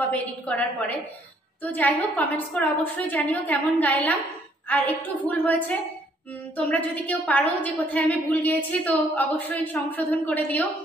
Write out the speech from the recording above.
হবে এডিট করার পরে। তো যাই হোক, কমেন্টস করে অবশ্যই জানিও কেমন গাইলাম। আর একটু ভুল হয়েছে, তোমরা যদি কেউ পারো যে কোথায় আমি ভুল গিয়েছি তো অবশ্যই সংশোধন করে দিও।